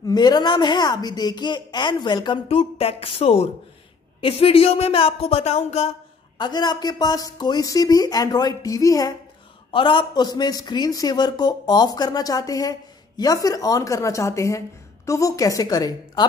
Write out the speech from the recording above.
मेरा नाम है आबिद के and welcome to टेक्सोर। इस वीडियो में मैं आपको बताऊंगा अगर आपके पास कोई सी भी एंड्रॉयड टीवी है और आप उसमें स्क्रीन सेवर को ऑफ करना चाहते हैं या फिर ऑन करना चाहते हैं तो वो कैसे करें। आप।